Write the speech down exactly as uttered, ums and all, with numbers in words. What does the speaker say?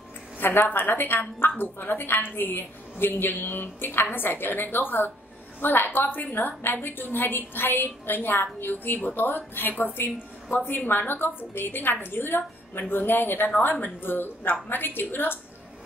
Thành ra phải nói tiếng Anh, bắt buộc phải nói tiếng Anh thì dần dần tiếng Anh nó sẽ trở nên tốt hơn. Với lại coi phim nữa, Ben với Chun hay đi hay ở nhà nhiều khi buổi tối hay coi phim, coi phim mà nó có phụ đề tiếng Anh ở dưới đó, mình vừa nghe người ta nói mình vừa đọc mấy cái chữ đó.